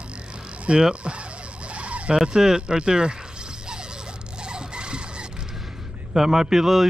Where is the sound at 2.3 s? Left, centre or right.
Right.